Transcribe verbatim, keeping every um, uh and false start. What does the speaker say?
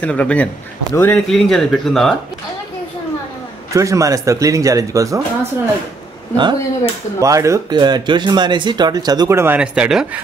ప్రభంజన్, నువ్వు నేను cleaning challenge పెట్టుకుందావా? Tuition మానేస్తావు cleaning challenge కోసం? అవసరం లేదు, నువ్వు నేను పెట్టుకున్నా. వాడు ట్యూషన్ మానేసి టోటల్ చదువు కూడా మానేస్తాడు.